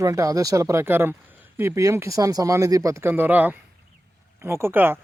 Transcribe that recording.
ఆదేశాల ప్రకారం ఈ పిఎం కిసాన్ సమ్మాన్ నిధి పథకం ద్వారా ఒక్కొక్క